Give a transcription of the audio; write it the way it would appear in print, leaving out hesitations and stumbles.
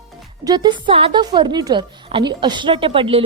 जेथे साधं फर्निचर आणि अश्रटे पडलेले.